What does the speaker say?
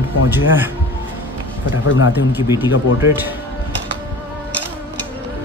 पहुंच गए हैं, फटाफट बनाते हैं उनकी बेटी का पोर्ट्रेट।